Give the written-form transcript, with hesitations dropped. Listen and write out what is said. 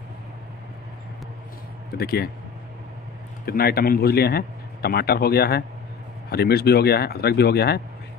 तो देखिए कितना आइटम हम भूज लिए हैं। टमाटर हो गया है, हरी मिर्च भी हो गया है, अदरक भी हो गया है।